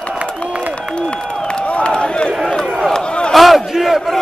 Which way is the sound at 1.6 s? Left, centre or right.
Left.